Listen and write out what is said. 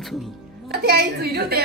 喙。啊，听伊嘴愈。